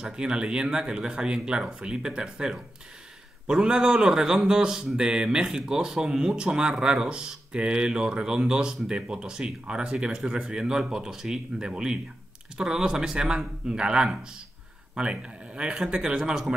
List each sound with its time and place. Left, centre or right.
0.0 s a man's voice: centre